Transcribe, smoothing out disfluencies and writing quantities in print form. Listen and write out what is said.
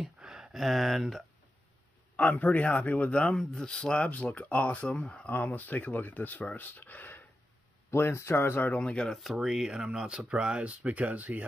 And I'm pretty happy with them. The slabs look awesome. Let's take a look at this first. Blaine's Charizard only got a 3, and I'm not surprised because he